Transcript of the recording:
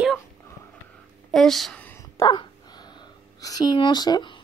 Esta. Sí, no sé.